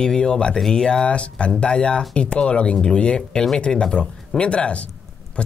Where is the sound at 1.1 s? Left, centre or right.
Left.